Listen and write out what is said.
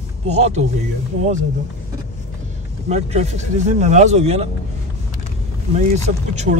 बहुत हो गई है, बहुत ज़्यादा। मैं ट्रैफिक से जिस दिन नाराज़ हो गया ना, मैं ये सब कुछ छोड़।